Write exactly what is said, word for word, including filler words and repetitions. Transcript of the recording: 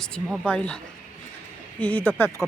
T-Mobile i do Pepco.